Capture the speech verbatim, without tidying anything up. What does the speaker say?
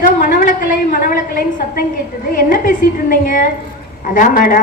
ஏதோ மனவளக்கலை மனவளக்கலைன்னு சத்தம் கேட்டது, என்ன பேசிட்டு இருந்தீங்க? அதான் மேடம்.